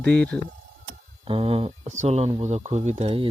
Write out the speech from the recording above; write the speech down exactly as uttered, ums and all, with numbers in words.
নদীর চলন বোঝা খুবই দায়।